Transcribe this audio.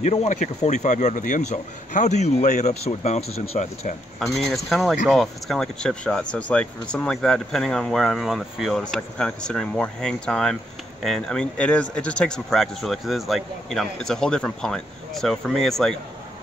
You don't want to kick a 45-yarder to the end zone. How do you lay it up so it bounces inside the 10? I mean, it's kind of like golf. It's kind of like a chip shot. So it's like for something like that, depending on where I'm on the field, it's like I'm kind of considering more hang time. And I mean, it just takes some practice really, because it's like, you know, it's a whole different punt. So for me, it's like